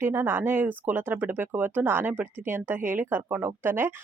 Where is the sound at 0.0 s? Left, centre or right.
Right.